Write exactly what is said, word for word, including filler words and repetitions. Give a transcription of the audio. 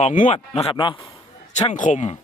ต่องวดนะครับเนาะ ช่างคม